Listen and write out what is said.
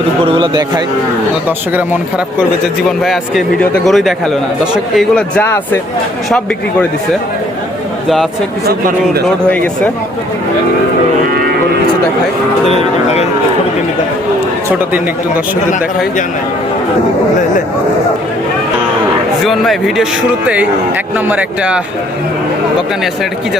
গরুগুলো দেখাই, দর্শকেরা মন খারাপ করবে যে জীবন ভাই আজকে ভিডিওতে গরুই দেখালো না। দর্শক, এইগুলো যা আছে সব বিক্রি করে দিছে, যা আছে কিছু গরু লোড হয়ে গেছে। গরু কিছু দেখাই, ছোট তিন একটু দর্শকদের দেখাই। জীবন ভাই, ভিডিওর শুরুতেই এক নম্বর একটা বকনা নিয়ে আসলেন, এটা কি?